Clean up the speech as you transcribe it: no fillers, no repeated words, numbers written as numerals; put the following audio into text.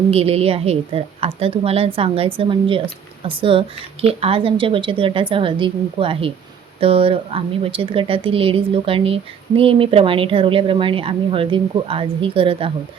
गेलेली आहे. तर आता तुम्हाला सांगायचं म्हणजे असं की आज आमच्या बचत गटाचा हळदी कुंकू आहे. तर आम्ही बचत गटातील लेडीज लोकांनी नेहमीप्रमाणे ठरवल्याप्रमाणे आम्ही हळदी कुंकू आजही करत आहोत.